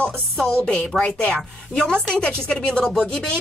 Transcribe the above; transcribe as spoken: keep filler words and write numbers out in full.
Soul Babe right there. You almost think that she's gonna be a little boogie baby.